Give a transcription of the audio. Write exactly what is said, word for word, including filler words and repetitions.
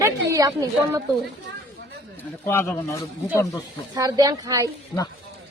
এটা কি আপনি কোন তো? এটা কোয়া যাবে না, ওটা গোপন বস্তু। স্যার দেন খাই। না।